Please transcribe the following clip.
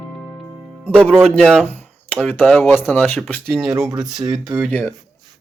Доброго дня! Вітаю вас на нашій постійній рубриці відповіді.